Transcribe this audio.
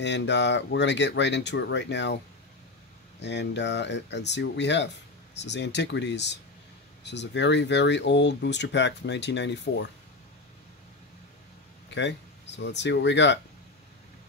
And we're going to get right into it right now and see what we have. This is Antiquities. This is a very, very old booster pack from 1994. Okay, so let's see what we got.